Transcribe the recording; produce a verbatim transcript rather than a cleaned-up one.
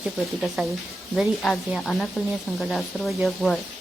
प्रतीक असावे. जरी आज या अनाकलनीय संकटात सर्व जगभर.